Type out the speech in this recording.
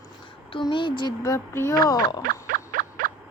তুমি জিতবে প্রিয়।